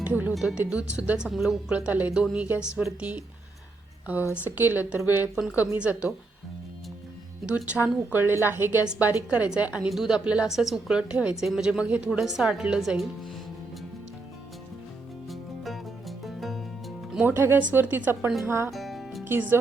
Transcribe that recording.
ठेवलं होतं ते दूधसुद्धा चांगलं उकळत आलं आहे. दोन्ही गॅसवरती असं केलं तर वेळ पण कमी जातो. दूध छान उकळलेलं आहे. गॅस बारीक करायचा आहे आणि दूध आपल्याला असंच उकळत ठेवायचं आहे, म्हणजे मग हे थोडं साठलं जाईल. मोठ्या गॅसवरतीच आपण हा किस जो